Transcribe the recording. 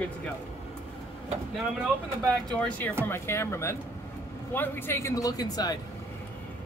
Good to go. Now I'm going to open the back doors here for my cameraman. Why don't we take a look inside?